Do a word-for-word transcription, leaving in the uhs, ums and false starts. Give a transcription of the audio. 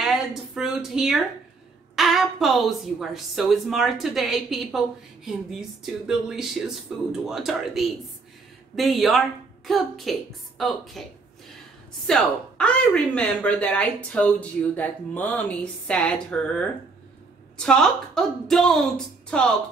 Fruit here? Apples. You are so smart today, people. And these two delicious food, what are these? They are cupcakes. Okay. So I remember that I told you that mommy said her, talk or don't talk.